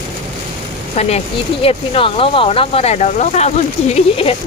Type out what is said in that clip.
แผนก GPS พี่น้องเราเว้านำบ่ได้ดอกเราค่ะเบิ่ง GPS.